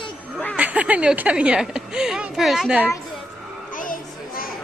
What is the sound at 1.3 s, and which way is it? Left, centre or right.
A woman's voice, centre.